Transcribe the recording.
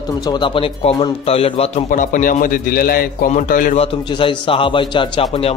सोबत आपण एक common toilet bathroom पण आपण यामध्ये दिलेला आहे. कॉमन टॉयलेट बाथरूमची साईज 6 बाय 4ची आपण या.